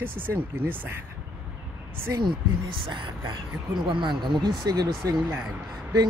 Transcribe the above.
Sengiqinisaka, sengiqinisaka ekhona kwamanga ngoba insekelo sengilayo.